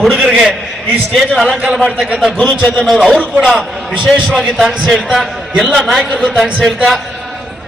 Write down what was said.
ಹುಡುಗರಿಗೆ ಈ ಸ್ಟೇಜ್ ಅಲಂಕಾರ ಮಾಡ್ತಕ್ಕಂಥ ಗುರು ಚೇತನ್ ಅವರು ಕೂಡ ವಿಶೇಷವಾಗಿ thanks ಹೇಳ್ತಾ, ಎಲ್ಲ ನಾಯಕರಿಗೂ thanks ಹೇಳ್ತಾ.